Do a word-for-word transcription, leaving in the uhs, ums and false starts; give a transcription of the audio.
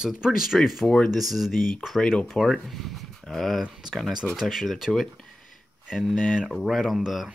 So it's pretty straightforward. This is the cradle part. Uh, it's got a nice little texture there to it. And then right on the